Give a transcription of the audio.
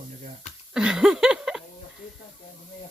Naiya kita, kendime.